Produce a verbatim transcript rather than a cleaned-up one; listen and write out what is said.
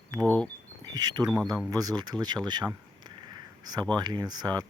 Bu hiç durmadan vızıltılı çalışan, sabahleyin saat